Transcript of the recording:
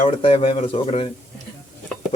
આવડતા હે ભાઈ મારા છોકરાને.